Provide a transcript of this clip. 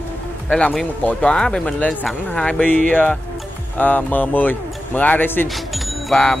Đây là nguyên một bộ chóa bên mình lên sẵn hai bi M10 MA Racing và.